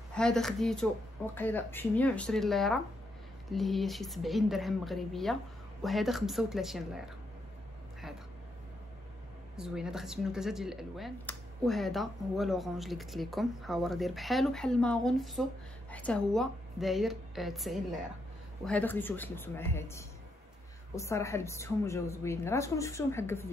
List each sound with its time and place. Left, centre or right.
0.1 s speech: centre
9.6 s a woman's voice: centre